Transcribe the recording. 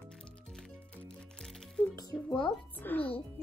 He loves me.